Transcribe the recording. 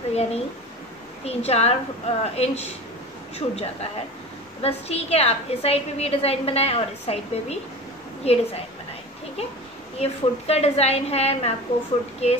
यानी 3-4 इंच छूट जाता है। बस ठीक है, आप इस साइड पे भी ये डिज़ाइन बनाएं और इस साइड पे भी ये डिज़ाइन बनाएं, ठीक है। ये फुट का डिज़ाइन है, मैं आपको फुट के